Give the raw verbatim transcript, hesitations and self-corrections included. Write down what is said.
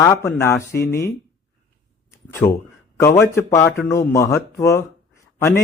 પાપનાશિની છો. કવચ પાઠનું મહત્વ અને.